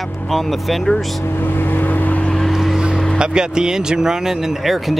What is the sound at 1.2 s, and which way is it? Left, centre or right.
Speech, left.